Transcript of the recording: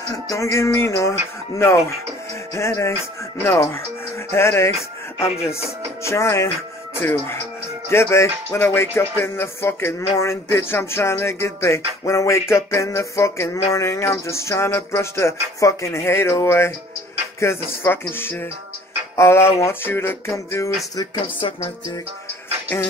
Don't give me no headaches, no headaches. I'm just trying to get paid. When I wake up in the fucking morning, bitch, I'm trying to get paid. When I wake up in the fucking morning, I'm just trying to brush the fucking hate away. 'Cause it's fucking shit. All I want you to come do is to come suck my dick. And